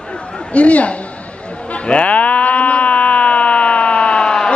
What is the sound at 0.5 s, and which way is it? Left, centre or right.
Speech, left.